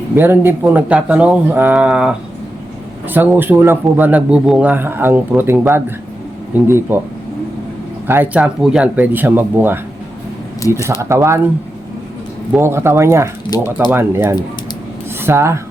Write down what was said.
Meron din po nagtatanong, sa nguso lang po ba nagbubunga ang fruiting bag? Hindi po. Kahit saan po dyan, pwede siyang magbunga. Dito sa katawan, buong katawan niya, buong katawan, ayan. Sa